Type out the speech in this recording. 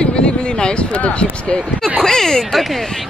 Really, really nice for the cheapskate. Quick! Okay.